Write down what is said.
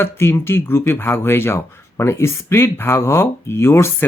তিনটি গ্রুপে ভাগ হয়ে যাও, মানে স্প্লিট, ভাগ হও, ইয়োর।